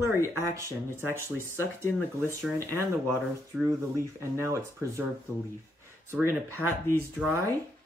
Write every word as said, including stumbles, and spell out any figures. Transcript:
Capillary action, it's actually sucked in the glycerin and the water through the leaf, and now it's preserved the leaf. So we're gonna pat these dry.